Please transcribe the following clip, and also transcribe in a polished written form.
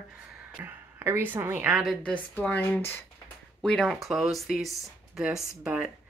I recently added this blind. We don't close this, but